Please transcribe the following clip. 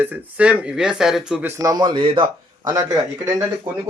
Same ఇవే శారీ చూపిస్తున్నామా లేదా అన్నట్లుగా ఇక్కడ ఏంటంటే కొన్ని.